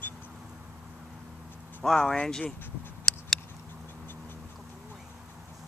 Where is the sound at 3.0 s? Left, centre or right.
Centre.